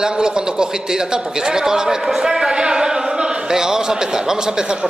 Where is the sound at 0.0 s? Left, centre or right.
Centre.